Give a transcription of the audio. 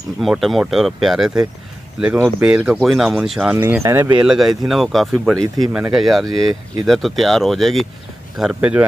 मोटे मोटे और प्यारे थे, लेकिन वो बेल का कोई नामो निशान नहीं है। मैंने बेल लगाई थी ना, वो काफ़ी बड़ी थी। मैंने कहा यार ये इधर तो तैयार हो जाएगी, घर पे जो है।